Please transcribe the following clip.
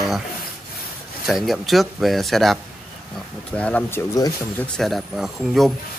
Trải nghiệm trước về xe đạp, một giá 5,5 triệu cho một chiếc xe đạp khung nhôm.